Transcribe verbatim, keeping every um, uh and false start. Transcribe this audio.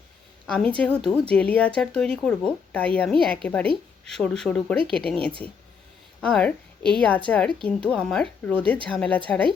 আমি যেহেতু জেলি আচার তৈরি করব, তাই আমি একেবারেই সরু সরু করে কেটে নিয়েছি। আর এই আচার কিন্তু আমার রোদের ঝামেলা ছাড়াই।